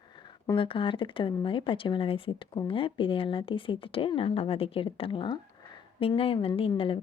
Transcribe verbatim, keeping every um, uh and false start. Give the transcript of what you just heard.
உங்கள் காரத்துக்கு தகுந்த மாதிரி பச்சை மிளகாய் சேர்த்துக்கோங்க. இப்போ இதை எல்லாத்தையும் சேர்த்துட்டு நல்லா வதக்கி எடுத்துடலாம். வெங்காயம் வந்து இந்தளவுக்கு.